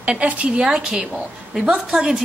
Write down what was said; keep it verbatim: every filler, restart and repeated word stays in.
and F T D I cable. They both plug into